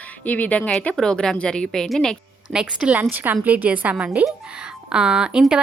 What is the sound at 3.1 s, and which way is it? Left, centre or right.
A woman's voice, right.